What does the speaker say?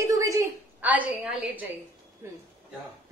दुबे जी आ जाइए, यहाँ लेट जाइए। यहाँ।